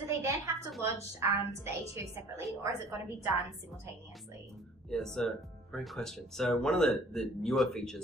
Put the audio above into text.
Do they then have to lodge to the ATO separately, or is it going to be done simultaneously? Yeah, so great question. So one of the newer features